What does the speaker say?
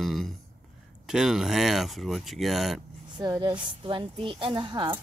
10 and a half is what you got. So that's 20 and a half.